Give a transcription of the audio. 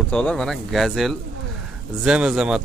O'rtoqlar, mana Gazel ZMZ.